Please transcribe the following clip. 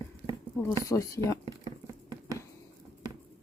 Лосось я.